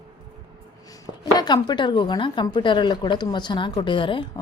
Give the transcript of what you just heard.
ಇನ್ನು ಕಂಪ್ಯೂಟರ್ಗೆ ಹೋಗೋಣ. ಕಂಪ್ಯೂಟರಲ್ಲೂ ಕೂಡ ತುಂಬ ಚೆನ್ನಾಗಿ ಕೊಟ್ಟಿದ್ದಾರೆ.